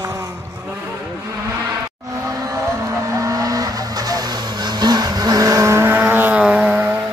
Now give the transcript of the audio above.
(no speech)